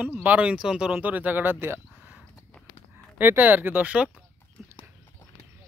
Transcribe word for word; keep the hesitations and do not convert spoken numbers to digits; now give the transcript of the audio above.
বারো ইঞ্চি অন্তর অন্তর এই জায়গাটা দেয়া, এটাই আর কি দর্শক।